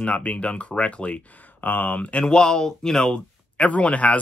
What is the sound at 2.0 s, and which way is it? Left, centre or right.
Speech, left.